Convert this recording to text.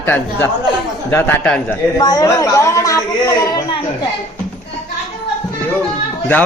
जा जा, ताटान जा. जा.